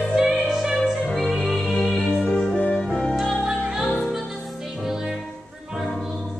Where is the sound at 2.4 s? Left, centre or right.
Left.